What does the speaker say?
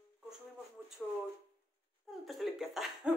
Consumimos mucho productos de limpieza.